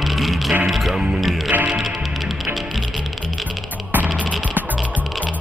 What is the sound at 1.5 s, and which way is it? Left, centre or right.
Music, right.